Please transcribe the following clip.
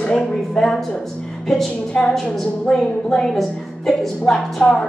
Angry phantoms, pitching tantrums and laying blame as thick as black tar.